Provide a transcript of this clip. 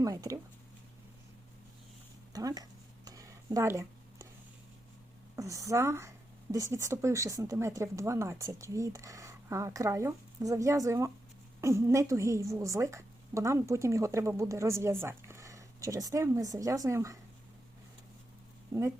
Метрів. Так. Далі, десь відступивши сантиметрів 12 від краю, зав'язуємо нетугий вузлик, бо нам потім його треба буде розв'язати. Через те ми зав'язуємо не